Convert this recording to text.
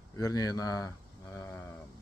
Вернее, на